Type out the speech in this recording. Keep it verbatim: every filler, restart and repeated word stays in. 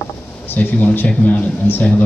So if you want to check them out and, and say hello.